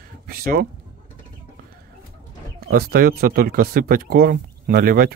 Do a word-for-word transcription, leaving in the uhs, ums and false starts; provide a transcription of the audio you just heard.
Все. Остается только сыпать корм, наливать.